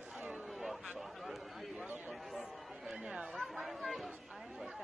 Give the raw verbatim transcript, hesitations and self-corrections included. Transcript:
Um, club soccer. He gave up on club tennis No, because he's like.